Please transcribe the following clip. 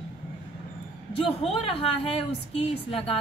जो हो रहा है उसकी इस